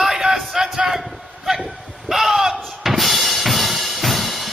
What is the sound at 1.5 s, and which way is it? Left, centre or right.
Music, centre.